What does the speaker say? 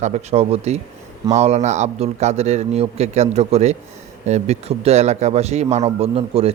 সাবেক সভাপতি মাওলানা আব্দুল কাদেরের নিয়োগকে কেন্দ্র করে বিক্ষুব্ধ এলাকাবাসী মানববন্ধন করে।